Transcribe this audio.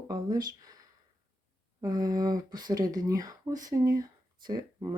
Але ж посередині осені це в